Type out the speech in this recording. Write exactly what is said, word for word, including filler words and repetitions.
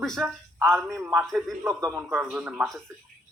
Army মাঠে বিপ্লব দমন করার জন্য মাঠে ছিল।